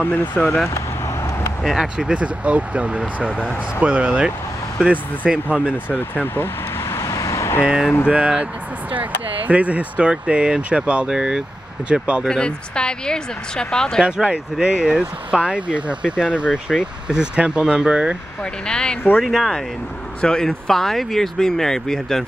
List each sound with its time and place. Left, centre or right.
0.0 s speech: left
0.7 s vehicle: left
1.6 s speech: centre
2.0 s speech: centre
2.2 s speech: right
5.9 s speech: left
6.8 s vehicle: left
8.1 s speech: right
9.5 s speech: right
12.3 s speech: centre
14.0 s speech: right
18.4 s speech: centre
19.1 s speech: centre
20.2 s speech: centre